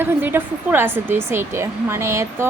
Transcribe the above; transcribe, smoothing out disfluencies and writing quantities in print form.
এখন দুইটা পুকুর আছে দুই সাইডে, মানে এত।